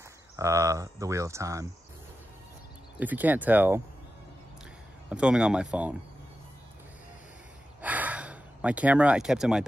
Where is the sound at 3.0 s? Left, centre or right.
Centre.